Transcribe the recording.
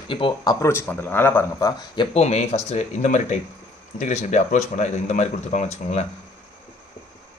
இப்போ அப்ரோச்சுக்கு வந்துடலாம். நல்லா பாருங்கப்பா, எப்போவுமே ஃபஸ்ட்டு இந்த மாதிரி டைப் இன்டெகிரேஷன் எப்படி அப்ரோச் பண்ணால் இதை இந்த மாதிரி கொடுத்துருப்பாங்கன்னு வச்சுக்கோங்களேன்.